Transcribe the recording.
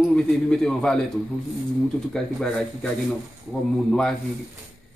Mete yo an valè tou, pou moutre tout kalite bagay ki ka gen nan kòm moun nwa ki.